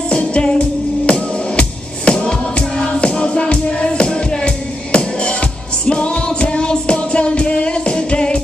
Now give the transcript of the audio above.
Yesterday. Small town, small town yesterday. Small town, small town yesterday.